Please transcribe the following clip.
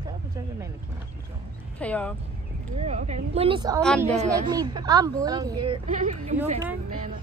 Okay, y'all. Girl, okay. When it's on me, this make me, I'm bleeding. You okay?